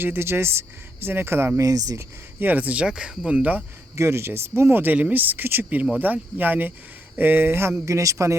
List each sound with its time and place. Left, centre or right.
0.0 s speech: right
1.5 s speech: right
2.4 s speech: right
3.9 s speech: right
7.9 s speech: right